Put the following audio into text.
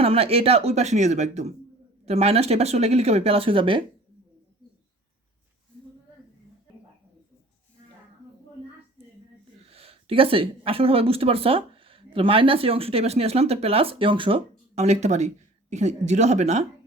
আমরা এটা ওই পাশে নিয়ে যাবো একদম। তো মাইনাসটা এই পাশে চলে গেলে কী হবে? প্লাস হয়ে যাবে। ঠিক আছে, আশা করি সবাই বুঝতে পারছো। তাহলে মাইনাস এই অংশটা এই পাশে নিয়ে আসলাম, তো প্লাস এই অংশ আমরা লিখতে পারি, এখানে জিরো হবে না।